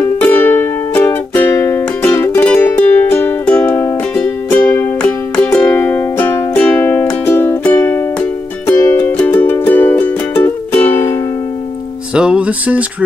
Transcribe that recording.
So this is